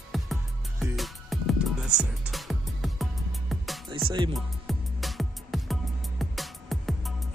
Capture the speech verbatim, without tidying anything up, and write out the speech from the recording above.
Se tudo der certo. É isso aí, mano.